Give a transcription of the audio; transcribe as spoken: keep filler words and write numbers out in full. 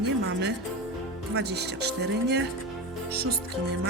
Nie mamy. dwadzieścia cztery nie. Szóstki nie ma.